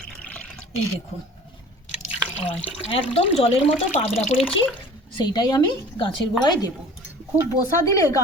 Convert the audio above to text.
এই দেখুন, একদম জলের মতো পাতলা করেছি, সেইটাই আমি গাছের গোড়ায় দেব। খুব বসা দিলে।